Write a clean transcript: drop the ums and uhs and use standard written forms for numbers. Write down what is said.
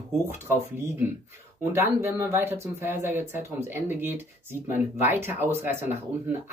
Hoch drauf liegen. Und dann, wenn man weiter zum Vorhersagezeitraumsende geht, sieht man weiter Ausreißer nach unten.